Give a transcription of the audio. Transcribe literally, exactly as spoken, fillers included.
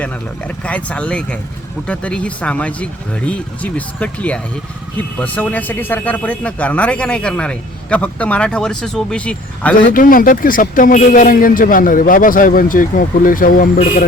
Banner लावले. अरे काय चाललंय काय? कुठंतरी ही सामाजिक घडी जी विस्कटली आहे ही बसवण्यासाठी सरकार प्रयत्न करणार आहे का नाही करणार आहे का? फक्त मराठा वर्सेस ओबीसी? जसं तुम्ही म्हणतात की सप्त्यामध्ये जरांगेंचे बॅनर आहे, बाबासाहेबांचे किंवा फुले शाहू आंबेडकर.